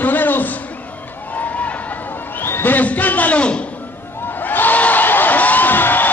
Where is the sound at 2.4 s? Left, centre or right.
Left.